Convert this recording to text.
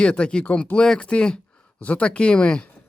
Є такі комплекти з отакими.